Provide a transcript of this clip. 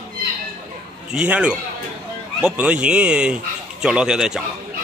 1600，我不能硬叫老太太加了。